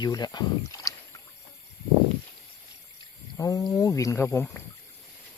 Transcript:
อยู่แล้ว โอ้วิ่งครับผม